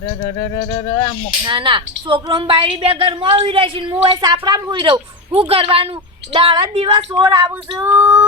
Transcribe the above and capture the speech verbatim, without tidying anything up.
ના ના, છોકરો ને બાયડી બે ઘરમાં હુઈ રહેશે ને હું હોય સાપરામાં હુઈ રહું. હું કરવાનું? દાડા દિવસ સોર આવું છું.